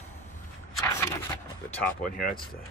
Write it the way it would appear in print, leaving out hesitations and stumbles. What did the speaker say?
Let's see, the top one here, that's the